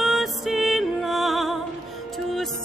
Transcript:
Just in love to.